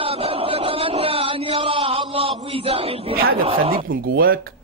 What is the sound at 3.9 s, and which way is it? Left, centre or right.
Speech, right.